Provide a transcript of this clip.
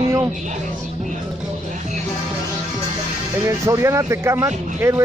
En el Soriana Tecámac, Héroes.